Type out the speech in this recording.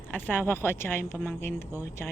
Asawa ko at saka yung pamangkin ko, tsaka